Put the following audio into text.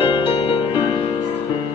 (no speech)